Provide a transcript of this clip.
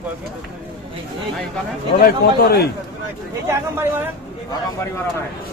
ও ভাই, কত রে?